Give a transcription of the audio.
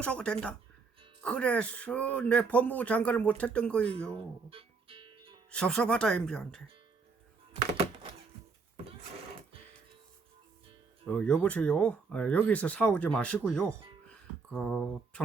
용서가 된다. 그래서 내 법무부 장관을 못했던 거예요. 섭섭하다 MB한테. 여보세요. 여기서 싸우지 마시고요.